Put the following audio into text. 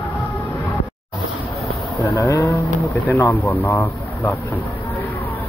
Rồi đấy, cái tên non của nó là thằng.